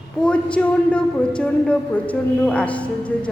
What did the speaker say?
প্রচণ্ড প্রচণ্ড প্রচণ্ড আশ্চর্য।